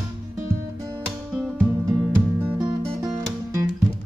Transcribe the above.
(no speech)